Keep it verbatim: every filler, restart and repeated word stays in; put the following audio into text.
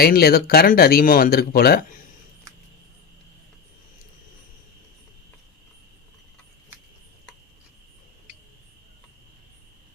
லைனில் ஏதோ கரண்ட் அதிகமாக வந்திருக்கு போல்.